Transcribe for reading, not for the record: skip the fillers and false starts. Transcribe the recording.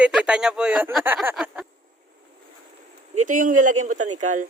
Tita niya po yun. Dito yung nilagay botanical.